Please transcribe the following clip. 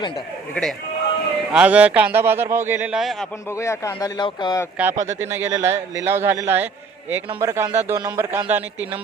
मिनटं इकडे या. आज कांदा बाजार भाव गेलेला आहे. आपण बघूया कांदा लिलाव काय पद्धतीने गेलेला आहे. लिलाव झालेला आहे. 1 नंबर कांदा, 2 नंबर कांदा आणि 3 नंबर.